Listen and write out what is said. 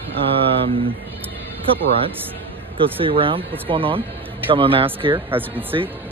A couple rides. Go see around what's going on. Got my mask here, as you can see.